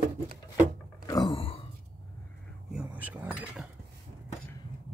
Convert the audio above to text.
Oh, we almost got it.